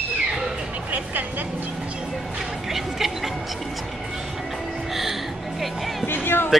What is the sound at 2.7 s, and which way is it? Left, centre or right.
Music, centre.